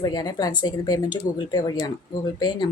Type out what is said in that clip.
വഴിയാണ്. പ്ലാന്റ്സ് അയക്കുന്ന payment Google പേ വഴിയാണ്. Google Pay.